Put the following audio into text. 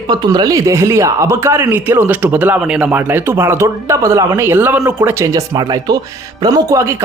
21ರಲ್ಲಿ ದೆಹಲಿಯ ಅಬಕಾರಿ ನೀತಿಯಲ್ಲಿ ಒಂದಷ್ಟು ಬದಲಾವಣೆಯನ್ನು ಮಾಡಲಾಯಿತು. ಬಹಳ ದೊಡ್ಡ ಬದಲಾವಣೆ, ಎಲ್ಲವನ್ನೂ ಕೂಡ ಚೇಂಜಸ್ ಮಾಡಲಾಯಿತು. ಪ್ರಮುಖವಾಗಿ.